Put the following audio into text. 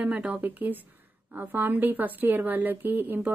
My topic is Pharm D first year వాళ్ళకి.